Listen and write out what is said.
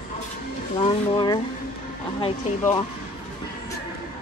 Lawnmower, a high table.